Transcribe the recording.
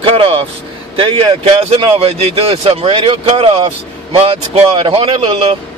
Cutoffs. Take it, Casanova, you do some radio cutoffs. Mod Squad, Honolulu.